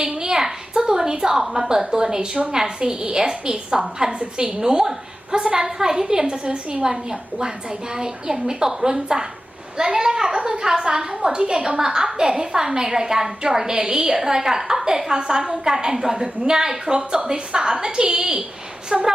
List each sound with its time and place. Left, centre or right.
0.0 s a sound: right
0.7 s a woman's voice: right
5.6 s a woman's voice: centre; by 19.1 s right